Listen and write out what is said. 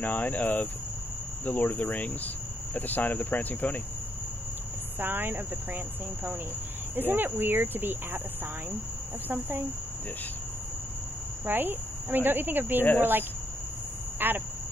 9 of The Lord of the Rings at the Sign of the Prancing Pony. The Sign of the Prancing Pony. Isn't it weird to be at a sign of something? Yes. Right? I mean, don't you think of being more like at a